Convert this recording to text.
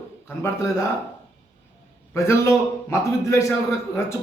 కనబడతలేదా? ప్రజల్లో మత విద్వేషాలు.